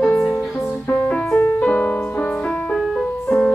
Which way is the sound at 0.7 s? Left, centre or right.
Left.